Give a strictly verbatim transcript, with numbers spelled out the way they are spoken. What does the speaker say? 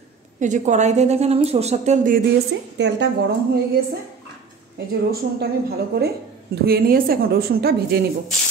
এই যে কড়াইতে দেখেন আমি সরষের তেল দিয়ে দিয়েছি, তেলটা গরম হয়ে গেছে। এই যে রসুনটা আমি ভালো করে ধুয়ে নিয়েছি, এখন রসুনটা ভেজে নিব।